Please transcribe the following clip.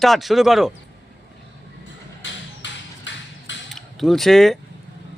Start, শুরু করো। তুলছে।